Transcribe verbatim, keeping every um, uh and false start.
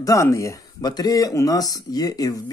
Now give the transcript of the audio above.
Данные. Батарея у нас E F B.